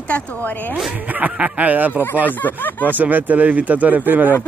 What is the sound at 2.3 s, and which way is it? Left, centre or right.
Speech, left.